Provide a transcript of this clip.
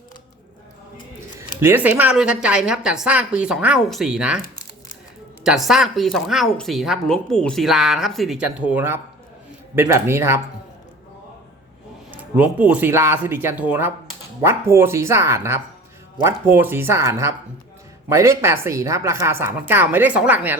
เหรียญเสมารวยทันใจนะครับ จัดสร้างปี 2564 นะ จัดสร้างปี 2564 นะครับ หลวงปู่ศิลานะครับสิริจันโทนะครับ เป็นแบบนี้นะครับ หลวงปู่ศิลาสิริจันโทนะครับ วัดโพสีสะอาดนะครับ วัดโพสีสะอาดนะครับ หมายเลข 84 นะครับ ราคา 3,900หมายเลข2หลักเนี่ย